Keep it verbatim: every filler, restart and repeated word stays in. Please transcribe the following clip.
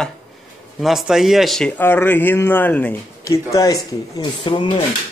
Настоящий оригинальный китайский инструмент.